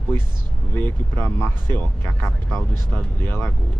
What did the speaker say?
Depois veio aqui pra Maceió, que é a capital do estado de Alagoas.